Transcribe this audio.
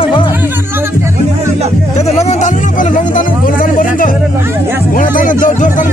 त्यो त लगान तान्नु न, पहिला लगान तान्नु, घोडा तान्नु पर्यो नि त। घोडा तान्नु, डोर तान्नु।